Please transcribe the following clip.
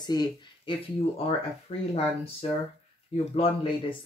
See, if you are a freelancer, you blonde ladies.